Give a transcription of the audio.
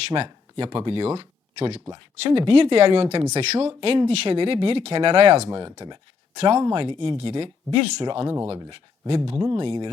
Yapabiliyor çocuklar. Şimdi bir diğer yöntem ise şu: endişeleri bir kenara yazma yöntemi. Travma ile ilgili bir sürü anın olabilir ve bununla ilgili